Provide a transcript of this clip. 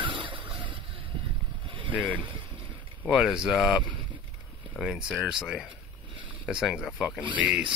Dude, what is up? I mean, seriously, this thing's a fucking beast.